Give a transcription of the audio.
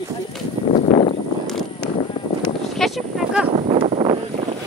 Catch him, now go.